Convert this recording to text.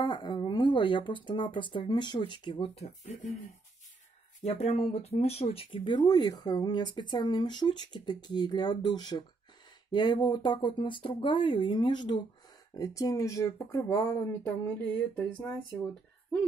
Мыло я просто-напросто в мешочке. Вот я прямо вот в мешочке беру их. У меня специальные мешочки такие для отдушек. Я его вот так вот настругаю и между теми же покрывалами там или это, и знаете, вот, ну,